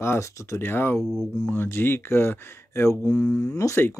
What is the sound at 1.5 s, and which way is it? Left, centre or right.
Speech, left.